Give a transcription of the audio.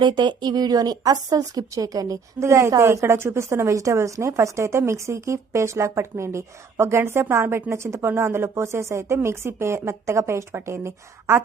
అయితే ఈ వీడియోని అస్సలు స్కిప్ చేయకండి. ముందుగా అయితే ఇక్కడ చూపిస్తున్న వెజిటేబుల్స్ని ఫస్ట్ అయితే మిక్సీకి పేస్ట్ లాగా పట్టుకునేయండి. ఒక గంట సేపు నానబెట్టిన చింతపండు అందులో పోసేసి అయితే మిక్సీ మెత్తగా పేస్ట్ పట్టేయండి. ఆ